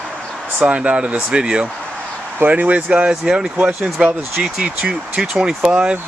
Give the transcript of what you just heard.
Signed out of this video. But anyways, guys, if you have any questions about this GT225,